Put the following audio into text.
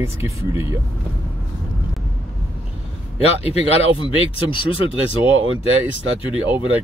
Gefühle hier. Ja, ich bin gerade auf dem Weg zum Schlüsseltresor und der ist natürlich auch wieder